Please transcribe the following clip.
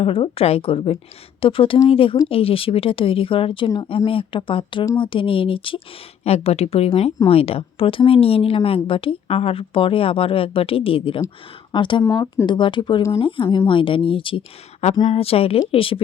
হলেও ট্রাই করবেন। তো প্রথমেই দেখুন, এই রেসিপিটা তৈরি করার জন্য আমি একটা পাত্রের মধ্যে নিয়ে নিচ্ছি এক বাটি পরিমাণে ময়দা। প্রথমে নিয়ে নিলাম এক বাটি, আর পরে আবারও এক বাটি দিয়ে দিলাম, অর্থাৎ মোট দু বাটি পরিমাণে আমি ময়দা নিয়েছি। আপনারা চাইলে রেসিপি।